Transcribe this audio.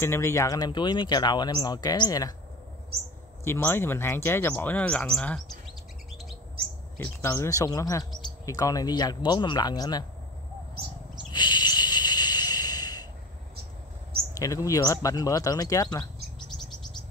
Anh em đi giật anh em chú ý mấy kèo đầu anh em ngồi kế nó vậy nè. Chim mới thì mình hạn chế cho bổi nó gần hả, thì từ nó sung lắm ha. Thì con này đi giật 4-5 lần nữa nè. Thì nó cũng vừa hết bệnh, bữa tưởng nó chết nè.